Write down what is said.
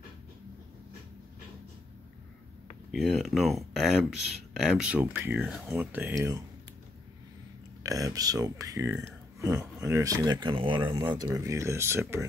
Yeah, no, Absopure. What the hell? Absopure. Huh, I never seen that kind of water. I'm about to review that separate.